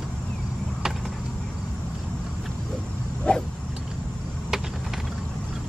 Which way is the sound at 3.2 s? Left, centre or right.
Centre.